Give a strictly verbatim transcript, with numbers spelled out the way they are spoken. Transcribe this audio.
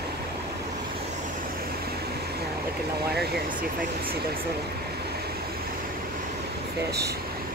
Now look in the water here and see if I can see those little fish.